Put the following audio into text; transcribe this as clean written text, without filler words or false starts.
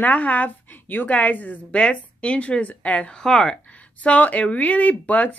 Not have you guys' best interest at heart. So it really bugs